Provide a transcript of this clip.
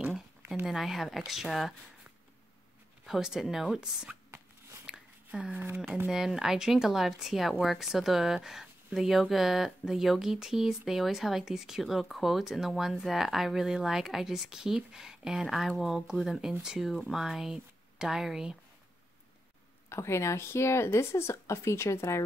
And then I have extra post-it notes. And then I drink a lot of tea at work, so the Yogi teas, they always have like these cute little quotes, and the ones that I really like, I just keep and I will glue them into my diary. Okay, now here, this is a feature that I